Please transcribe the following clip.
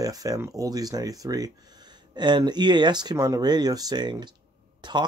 FM, Oldies 93. And EAS came on the radio saying, talk.